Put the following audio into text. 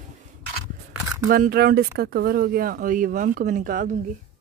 One round इसका cover हो गया और ये वर्म को मैं निकाल दूँगी।